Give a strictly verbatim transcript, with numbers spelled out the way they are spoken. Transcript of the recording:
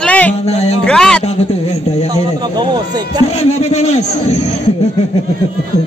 Mana yang takut tuh ya daya ini. Kurang nggak apa-apa, Mas.